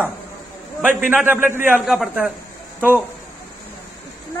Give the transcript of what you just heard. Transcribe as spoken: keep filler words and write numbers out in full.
भाई बिना टैबलेट लिए हल्का पड़ता है तो।